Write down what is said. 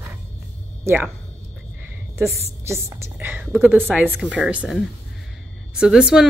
Yeah, just look at the size comparison. So this one